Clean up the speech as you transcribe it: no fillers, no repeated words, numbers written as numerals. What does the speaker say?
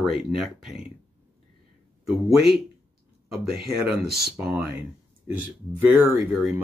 Neck pain. The weight of the head on the spine is very, very